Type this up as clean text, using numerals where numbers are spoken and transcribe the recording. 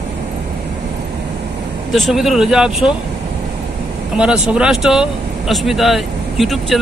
દર્શક મિત્રો, રજા આપશો. અમારા સૌરાષ્ટ્ર અસ્મિતા યુટ્યુબ ચેનલ.